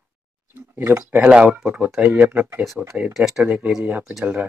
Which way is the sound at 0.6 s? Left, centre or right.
Right.